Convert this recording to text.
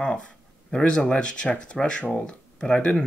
Off. There is a ledge check threshold, but I didn't